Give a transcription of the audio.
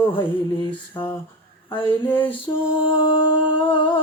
హైలేసా హైలేసో.